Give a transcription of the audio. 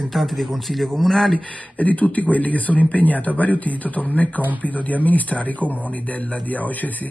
Rappresentanti dei consigli comunali e di tutti quelli che sono impegnati a vario titolo nel compito di amministrare i comuni della diocesi.